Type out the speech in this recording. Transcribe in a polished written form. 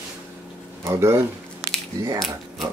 All done? Yeah.